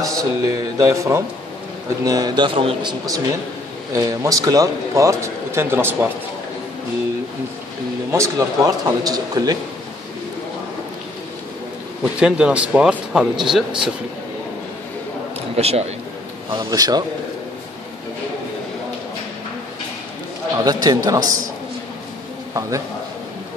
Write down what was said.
ال diaphragm، عندنا diaphragm ينقسم قسمين، muscular part و tendinous part. ال muscular part هذا الجزء كله، وال tendinous part هذا الجزء السفلي. الغشائي. هذا الغشاء، هذا ال tendinous هذا.